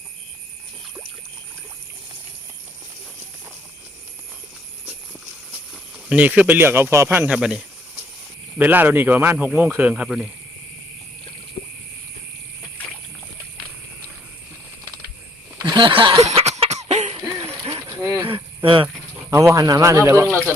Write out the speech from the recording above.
อันนี้คือไปเลือกเอาพอพันธุ์ครับบัดนี้ เวลาเรานี่ก็ประมาณ6 โมงครึ่งครับตัวนี้ เออ เอาบ่หันหน้ามานี่แหละบ่ เบิ่งแล้ว.